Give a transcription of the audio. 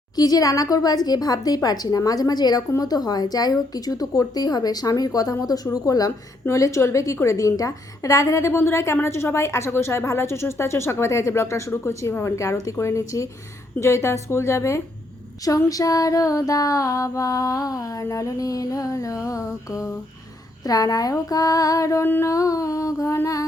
কী যে রান্না করবো আজকে ভাবতেই পারছি না। মাঝে মাঝে এরকমও তো হয়। যাই হোক, কিছু তো করতেই হবে। স্বামীর কথা মতো শুরু করলাম, নইলে চলবে কি করে দিনটা। রাধে রাধে বন্ধুরা, কেমন আছো সবাই? আশা করি সবাই ভালো আছো, সুস্থ আছো। সকাল থেকে আজকে ব্লগটা শুরু করছি। ভগবানকে আরতি করে নিচ্ছি। জয়িতা স্কুল যাবে। সংসার দাবা নল নীল লোক ত্রাণায় কারণ্য ঘনা।